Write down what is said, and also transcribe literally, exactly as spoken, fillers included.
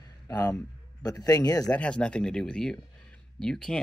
Um, but the thing is, that has nothing to do with you. You can't.